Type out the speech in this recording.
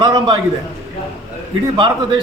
ಪ್ರಾರಂಭ ಆಗಿದೆ. ಇಡೀ ಭಾರತ ದೇಶ.